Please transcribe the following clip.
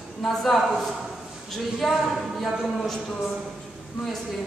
На запуск жилья, я думаю, что, ну, если